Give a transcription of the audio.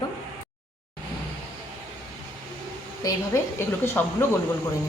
তো এইভাবে এগুলোকে সবগুলো গোল গোল করে নিই।